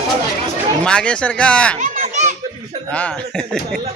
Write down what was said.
मागे सर का. हा.